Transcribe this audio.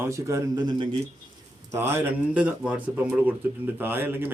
ആവശ്യക്കാരുണ്ടെന്നുണ്ടെങ്കിൽ താഴെ രണ്ട് വാട്സപ്പ് നമ്മൾ കൊടുത്തിട്ടുണ്ട്. താഴെ അല്ലെങ്കിൽ.